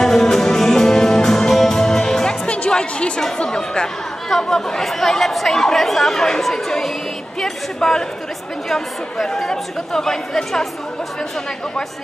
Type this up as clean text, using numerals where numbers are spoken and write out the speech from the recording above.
Jak spędziłaś dzisiejszą studniówkę? To była po prostu najlepsza impreza w moim życiu i pierwszy bal, który spędziłam super. Tyle przygotowań, tyle czasu poświęconego właśnie.